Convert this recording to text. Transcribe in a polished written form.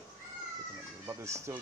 Coconut milk, but it's still.